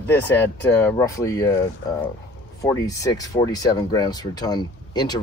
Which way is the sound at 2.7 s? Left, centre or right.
Centre.